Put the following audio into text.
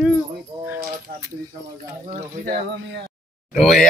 Doya.